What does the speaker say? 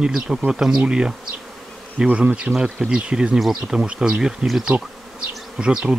Леток в этом улье и уже начинает ходить через него, потому что в верхний леток уже трудно.